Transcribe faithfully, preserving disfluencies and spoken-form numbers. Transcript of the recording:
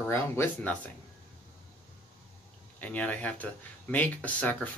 Around with nothing. And yet I have to make a sacrifice.